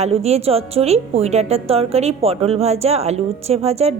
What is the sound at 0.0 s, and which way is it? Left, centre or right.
A woman's voice, right.